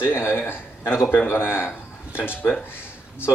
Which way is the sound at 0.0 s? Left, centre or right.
Left.